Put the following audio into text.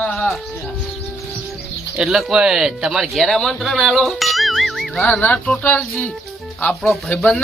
હા. એટલે કોઈ તમારે ઘેર આમંત્રણ આલો? ના ના ટોટાજી, આપણો ભાઈબંધ.